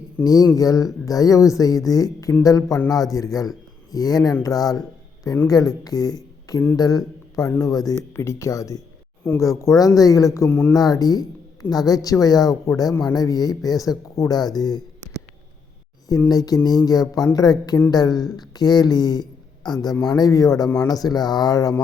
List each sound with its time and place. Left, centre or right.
0.5 s a woman's voice: left
8.1 s speech: left
10.5 s speech: left
10.8 s a woman's voice: left
12.6 s a woman's voice: left
14.2 s speech: left
16.3 s a woman's voice: left